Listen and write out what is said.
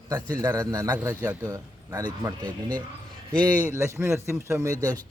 ತಹಸೀಲ್ದಾರನ್ನ ನಾಗರಾಜ್ ಅದು ನಾನು ಇದು ಮಾಡ್ತಾಯಿದ್ದೀನಿ. ಈ ಲಕ್ಷ್ಮೀ ನರಸಿಂಹಸ್ವಾಮಿ.